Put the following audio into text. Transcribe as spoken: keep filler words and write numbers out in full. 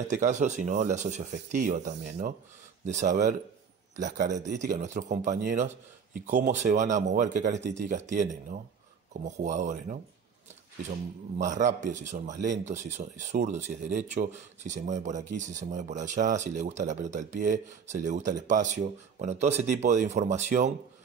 Este caso, sino la socioafectiva también, ¿no? De saber las características de nuestros compañeros y cómo se van a mover, qué características tienen, ¿no? Como jugadores, ¿no? Si son más rápidos, si son más lentos, si son zurdos, si es derecho, si se mueve por aquí, si se mueve por allá, si le gusta la pelota al pie, si le gusta el espacio. Bueno, todo ese tipo de información.